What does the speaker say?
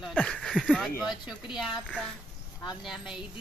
बहुत बहुत शुक्रिया आपका, आपने हमें ईदी।